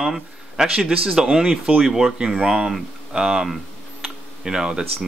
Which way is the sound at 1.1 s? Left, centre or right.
Centre.